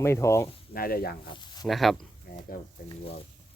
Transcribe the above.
ไม่ท้อง น่าจะยังครับ นะครับ แม่ก็เป็นวัว